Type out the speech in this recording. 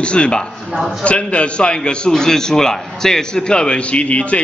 字吧，真的算一个数字出来，这也是课本习题最。